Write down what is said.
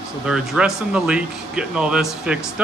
So they're addressing the leak, getting all this fixed